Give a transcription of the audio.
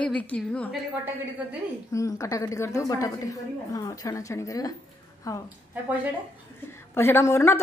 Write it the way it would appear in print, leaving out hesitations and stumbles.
ବିକିବି ନୁହଁ। ଖାଲି କଟାକଟି କରିଦେବି। ହୁଁ, କଟାକଟି କରିଦେବୁ, ବଟା ବଟି। ହଁ, ଛଣାଛଣି କରିବା। ହଉ। ପଇସାଟା? ପଇସାଟା ମୋର ନା।